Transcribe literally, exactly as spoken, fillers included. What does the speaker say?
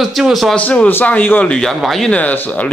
就是说，就像一个女人怀孕的时。